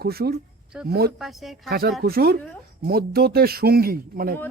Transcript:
খুশুর, খাসার খুশুর মধ্যতে সঙ্গী, মানে।